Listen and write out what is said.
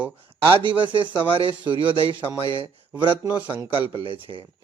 આ દિવસે સવારે સૂર્યોદય સમયે વ્રતનો સંકલ્પ લે છે.